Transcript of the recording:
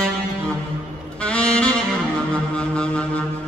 (no speech)